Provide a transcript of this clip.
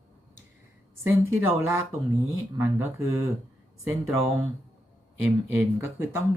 เส้นที่เราลากตรงนี้มันก็คือเส้นตรง MN ก็คือต้อง